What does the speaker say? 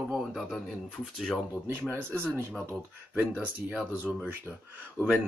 War und der dann in 50 Jahren dort nicht mehr ist, ist sie nicht mehr dort, wenn das die Erde so möchte. Und wenn